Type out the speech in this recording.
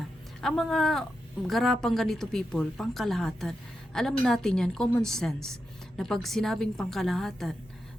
Ang mga garapang ganito, people, pangkalahatan. Alam natin yan, common sense, na pag sinabing pangkalahatan,